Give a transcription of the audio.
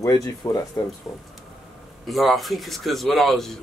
Where do you feel that stems from? No, I think it's because when I was